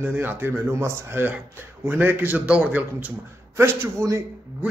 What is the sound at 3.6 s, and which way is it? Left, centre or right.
Speech, right.